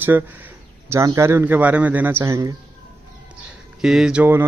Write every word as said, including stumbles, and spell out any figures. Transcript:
जानकारी उनके बारे में देना चाहेंगे कि जो उन्होंने।